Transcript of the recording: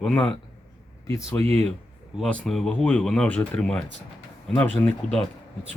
Вона під своєю власною вагою, вона вже тримається. Вона вже нікуди.